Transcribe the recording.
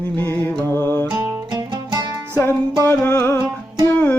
mi var? Sen bana.